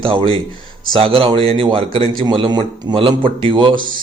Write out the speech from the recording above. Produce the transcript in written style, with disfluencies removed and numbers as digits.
आवळे, सागर आवळे यांनी वारकऱ्यांची मलमपट्टी व.